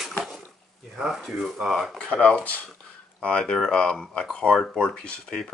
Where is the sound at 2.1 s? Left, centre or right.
Centre.